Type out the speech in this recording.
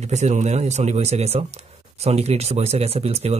Depression हुँदैन, यो सन्डी भइसकेको छ, सन्डी क्रेडिट्स भइसकेको छ बिल्स पेबल।